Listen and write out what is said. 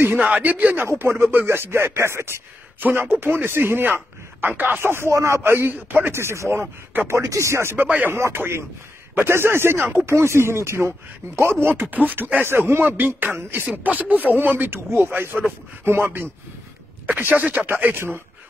Hene a, adeɛ bi a Nyankopɔn de bɛba wiase bi ayɛ perfect. So Nyankopɔn na esi hene a, anka asɔfoɔ no, ayi, politicsfoɔ no, ka politicians bɛba yɛn ho atɔ yɛn. But ɛsiane sɛ Nyankopɔn si hene nti no, God want to prove to us a human being can, it's impossible for human being to rule over his fellow human being. Ecclesiastes chapter 8 no.